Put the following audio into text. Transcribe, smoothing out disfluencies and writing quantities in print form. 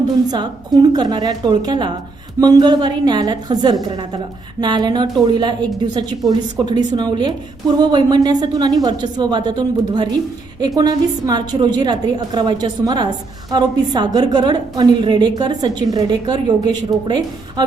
बंधूंचा खून करणाऱ्या टोळक्याला मंगळवारी न्यायालयात हजर करण्यात आलं. न्यायालयानं टोळीला एक दिवसाची पोलीस कोठडी सुनावली आहे. पूर्व वैमन्यासातून आणि वर्चस्ववादातून बुधवारी 19 मार्च रोजी रात्री 11 वाजच्या सुमारास आरोपी सागर गरड, अनिल रेडेकर, सचिन रेडेकर, योगेश रोकडे,